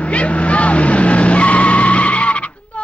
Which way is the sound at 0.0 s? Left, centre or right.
Left.